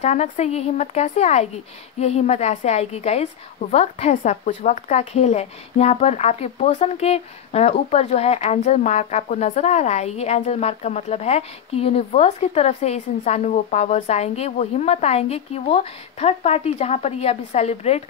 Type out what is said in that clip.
अचानक से ये हिम्मत कैसे आएगी? ये हिम्मत ऐसे आएगी गाइस, वक्त है सब कुछ, वक्त का खेल है। यहाँ पर आपके पर्सन के ऊपर जो है एंजल मार्क आपको नजर आ रहा है। ये एंजल मार्क का मतलब है कि यूनिवर्स की तरफ से इस इंसान में वो पावर्स आएंगे, वो हिम्मत आएंगे कि वो थर्ड पार्टी जहाँ पर ये अभी सेलिब्रेट।